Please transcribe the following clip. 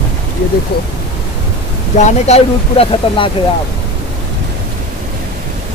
ये देखो जाने का ही रूट पूरा खतरनाक है यार।